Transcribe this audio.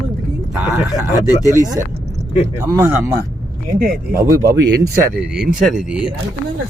అదే తెలియదు సార్. అమ్మా అమ్మా. ఏంటి అది? బాబు బాబు, ఏంటి సార్ ఇది? ఏంటి సార్ ఇది? వెళ్తున్నాం కదా.